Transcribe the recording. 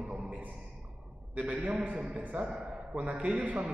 Doméstico. Deberíamos empezar con aquellos familiares.